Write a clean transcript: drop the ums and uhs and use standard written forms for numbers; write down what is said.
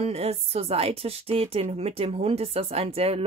Ist, zur Seite steht. Mit dem Hund ist das ein sehr